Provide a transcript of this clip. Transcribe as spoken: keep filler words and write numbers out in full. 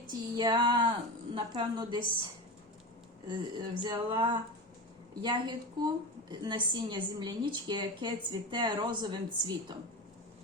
Я, напевно, десь взяла ягідку насіння землянички, яке цвіте розовим цвітом.